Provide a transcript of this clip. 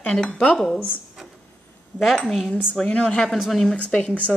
And it bubbles. That means, well, you know what happens when you mix baking soda.